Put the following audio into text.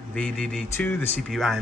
VDD2, the CPU